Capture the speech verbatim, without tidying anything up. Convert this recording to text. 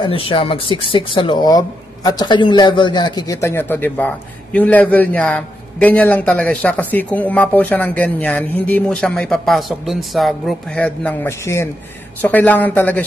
Ano siya, magsiksik sa loob. At saka yung level niya, nakikita niyo to, 'di ba? Yung level niya, ganyan lang talaga siya kasi kung umapaw siya ng ganyan, hindi mo siya maipapasok dun sa group head ng machine. So kailangan talaga.